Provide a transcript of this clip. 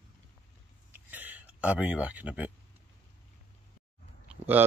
I'll bring you back in a bit. Well,